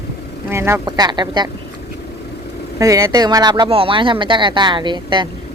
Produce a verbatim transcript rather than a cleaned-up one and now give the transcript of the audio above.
แม่นเราประกาศได้ไปจัก เราเห็นไอเตอร์มารับเราบอกมาใช่ไหมจักไอตาดิแต่